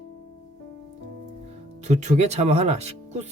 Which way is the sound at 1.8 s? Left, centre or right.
Centre.